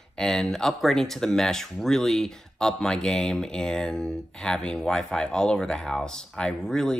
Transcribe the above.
And upgrading to the mesh really upped my game in having Wi-Fi all over the house. I really